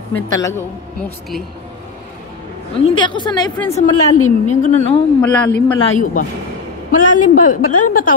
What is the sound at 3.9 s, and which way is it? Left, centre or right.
Speech, left.